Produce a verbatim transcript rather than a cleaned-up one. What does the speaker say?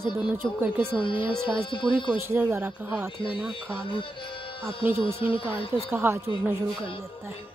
से दोनों चुप करके सुन रहे हैं। सिराज की पूरी कोशिश है ज़ारा का हाथ मैं ना खा लूँ, अपनी चूसनी निकाल के उसका हाथ चूसना शुरू कर देता है।